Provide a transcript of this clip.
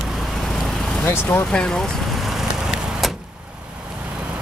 Nice door panels.